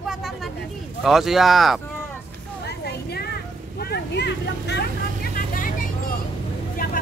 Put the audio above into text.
Buat Pak Didi. Oh, siap. Mbak Saida, maaf ya, amplopnya kagak ada ini. Siapa?